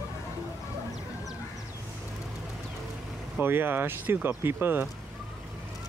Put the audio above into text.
Oh yeah, still got people.